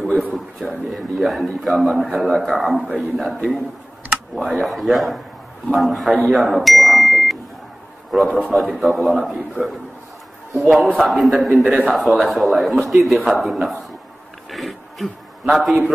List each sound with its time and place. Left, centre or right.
0.3 s speech: centre
4.4 s speech: centre
6.2 s beep: centre
8.1 s a man's voice: centre
14.5 s a sound: centre